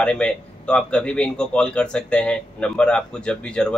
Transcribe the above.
बारे में, तो आप कभी भी इनको कॉल कर सकते हैं। नंबर आपको जब भी जरूरत।